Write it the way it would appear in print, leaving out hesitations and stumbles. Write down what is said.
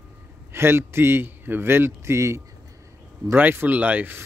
Healthy, wealthy, brightful life.